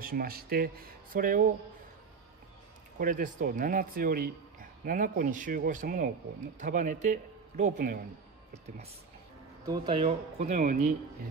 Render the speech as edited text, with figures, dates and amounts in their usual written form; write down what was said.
しまして、それをこれですと7つより7個に集合したものをこう束ねてロープのようにやってます。胴体をこのように。